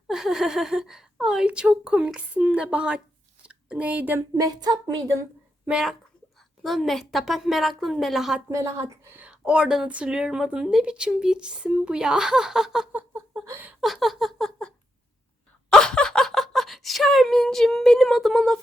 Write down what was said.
Ay çok komiksin Nebahat. Neydim? Mehtap mıydın? Meraklı Mehtap. Meraklı Melahat, Melahat. Oradan hatırlıyorum adını. Ne biçim bir isim bu ya? Şermin'cim benim adıma laf